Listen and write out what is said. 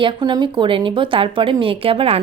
এখন আমি করে নিব, তারপরে মেয়েকে আবার।